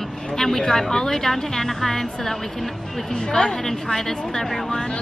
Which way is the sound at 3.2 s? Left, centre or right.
Left.